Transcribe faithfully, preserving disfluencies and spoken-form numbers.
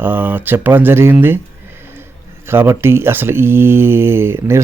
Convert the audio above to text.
చెప్పడం జరిగింది. కాబట్టి అసలు ఈ.